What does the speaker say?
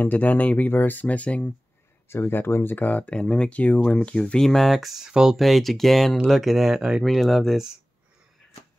And Dedenne reverse missing. So we got Whimsicott and Mimikyu, Mimikyu VMAX, full page again. Look at that. I really love this.